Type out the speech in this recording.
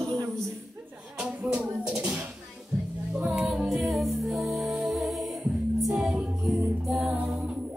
Mind if I take you down?